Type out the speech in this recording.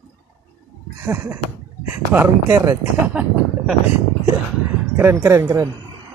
Warung kerek. Keren, keren, keren.